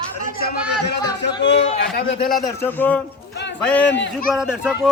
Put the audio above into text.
રિક્ષામાં બેઠેલા દર્શકો, આટા બેઠેલા દર્શકો, ભાઈ, મ્યુઝિક વાળા દર્શકો.